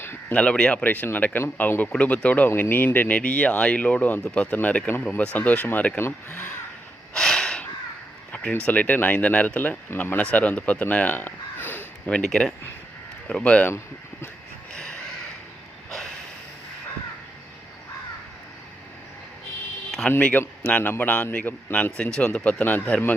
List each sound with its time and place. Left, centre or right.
0.0 s a sound: left
0.3 s speech: centre
2.6 s speech: left
6.0 s speech: left
7.1 s a sound: centre
8.6 s speech: left
13.2 s speech: centre
13.7 s speech: left
14.7 s a sound: centre
20.1 s speech: left